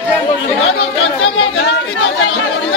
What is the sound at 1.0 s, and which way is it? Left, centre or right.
Speech, left.